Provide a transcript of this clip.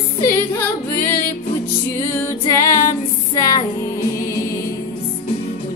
Think I really put you down to size.